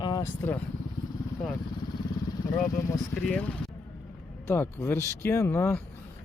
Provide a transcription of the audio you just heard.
Астра. Так, робимо скрін. Так, вершки на.